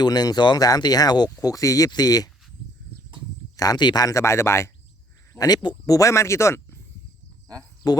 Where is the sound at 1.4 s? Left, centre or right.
Left.